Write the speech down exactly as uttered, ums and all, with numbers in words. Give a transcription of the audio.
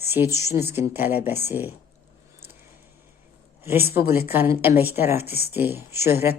Seyid Şuşinskinin tələbəsi, Respublikanın əməkdar artisti Şöhrət.